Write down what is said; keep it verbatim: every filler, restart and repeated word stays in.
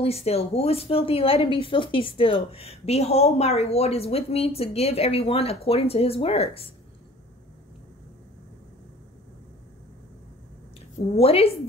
Still. Who is filthy? Let him be filthy still. Behold, my reward is with me to give everyone according to his works. What is